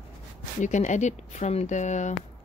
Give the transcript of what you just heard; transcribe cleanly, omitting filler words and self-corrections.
You can edit from the